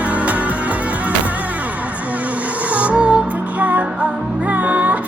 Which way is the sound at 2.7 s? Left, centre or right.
Right.